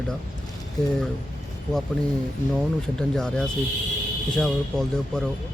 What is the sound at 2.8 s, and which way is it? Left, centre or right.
Speech, centre.